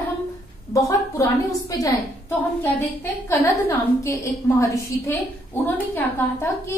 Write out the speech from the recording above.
हम बहुत पुराने उस पे जाएं तो हम क्या देखते हैं, कनद नाम के एक महर्षि थे, उन्होंने क्या कहा था कि